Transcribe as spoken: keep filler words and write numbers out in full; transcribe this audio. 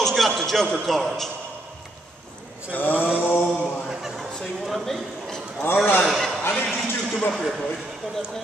Got the Joker cards? Oh my. See what I mean? All right. I need you two to come up here, please.